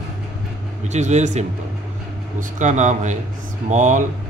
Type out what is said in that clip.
Which is very simple. उसका नाम है स्मॉल।